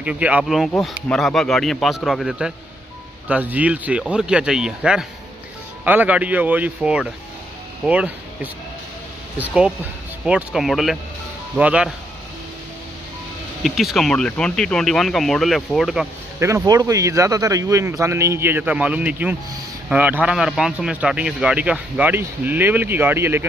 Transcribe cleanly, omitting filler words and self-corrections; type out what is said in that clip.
क्योंकि आप लोगों को मरहबा गाड़ियाँ पास करवा के देता है तसजील से, और क्या चाहिए। खैर अगला गाड़ी जो है वो जी Ford scope sports का मॉडल है, 2021 का मॉडल है, 2021 का मॉडल है फोर्ड का। लेकिन फोर्ड को ये ज़्यादातर UAE में पसंद नहीं किया जाता, मालूम नहीं क्यों। 18,500 में स्टार्टिंग इस गाड़ी का, गाड़ी लेवल की गाड़ी है लेकिन।